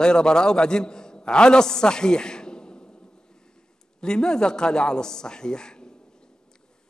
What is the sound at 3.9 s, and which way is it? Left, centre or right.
A man's voice, centre.